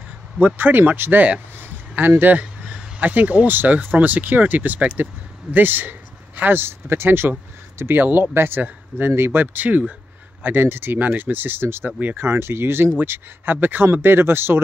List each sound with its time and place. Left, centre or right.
0.6 s speech: right
1.6 s a sound: right
3.0 s speech: right
10.4 s speech: right